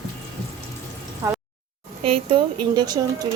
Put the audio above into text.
এই তো ইন্ডাকশন চুলা।